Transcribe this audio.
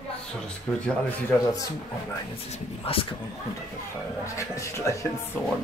So, das gehört hier alles wieder dazu. Oh nein, jetzt ist mir die Maske auch noch runtergefallen. Das kann ich gleich entsorgen.